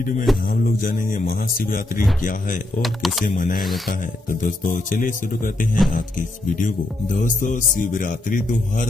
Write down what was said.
Video में हम लोग जानेंगे महाशिवरात्रि क्या है और कैसे मनाया जाता है। तो दोस्तों चलिए शुरू करते हैं आज की इस वीडियो को। दोस्तों शिवरात्रि तो हर